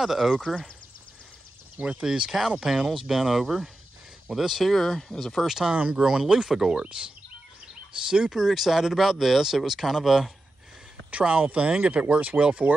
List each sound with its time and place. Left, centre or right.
0.0 s speech: centre
1.8 s speech: right
2.0 s speech: centre
4.6 s speech: centre
5.5 s speech: centre
8.3 s speech: centre
11.1 s speech: right